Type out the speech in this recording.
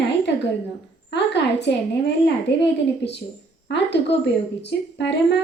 തകർന്നു. ആ കാഴ്ച എന്നെ വല്ലാതെ വേദനിപ്പിച്ചു. ആ തുക ഉപയോഗിച്ച്.